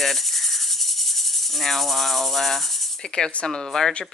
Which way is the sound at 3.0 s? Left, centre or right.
Left.